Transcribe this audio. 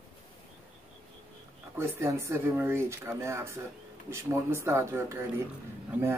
A question 7 mi reach, 'cause mi ask yuh which month mi start work already, and mi